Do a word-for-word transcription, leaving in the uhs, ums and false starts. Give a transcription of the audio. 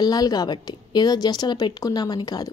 వెళ్ళాలి కాబట్టి, ఏదో జస్ట్ అలా పెట్టుకున్నామని కాదు.